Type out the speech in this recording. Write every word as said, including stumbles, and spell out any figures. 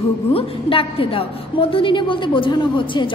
ঘুঘু ডাকতে দাও। মধ্যদিনে বলতে বোঝানো হচ্ছে।